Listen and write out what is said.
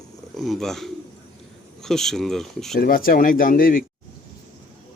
বাহ, খুব সুন্দর, খুব সুন্দর। এর বাচ্চা অনেক দাম দিয়ে।